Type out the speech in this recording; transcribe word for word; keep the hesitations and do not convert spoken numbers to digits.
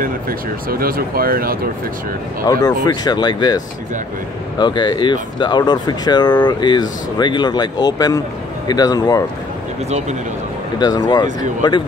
In a fixture, so it does require an outdoor fixture. Outdoor fixture like this? Exactly. Okay, if the outdoor fixture is regular, like open, it doesn't work. If it's open, it doesn't work. It doesn't work. But if